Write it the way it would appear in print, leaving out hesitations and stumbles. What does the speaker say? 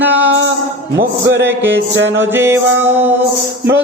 ముగ్గురికిచ్చెను జీవం.